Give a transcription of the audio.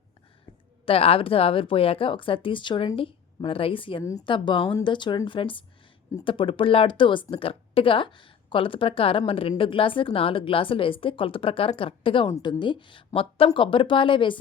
ఆవిరిపోయాక ఒకసారి తీసి చూడండి, మన రైస్ ఎంత బాగుందో చూడండి ఫ్రెండ్స్. ఎంత పొడిపొడిలాడుతూ వస్తుంది. కరెక్ట్గా కొలత ప్రకారం మనం 2 గ్లాసులకు 4 గ్లాసులు వేస్తే కొలత ప్రకారం కరెక్ట్గా ఉంటుంది. మొత్తం కొబ్బరి పాలే వేసి.